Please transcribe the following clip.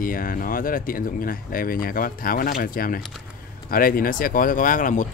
Thì nó rất là tiện dụng như này. Đây, về nhà các bác tháo cái nắp này cho em này. Ở đây thì nó sẽ có cho các bác là một.